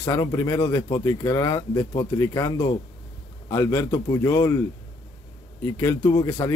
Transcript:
Empezaron primero despotricando a Alberto Puyol y que él tuvo que salir.